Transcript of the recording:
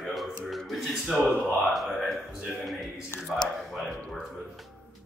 Go through, which it still was a lot, but it was definitely made easier by what I worked with.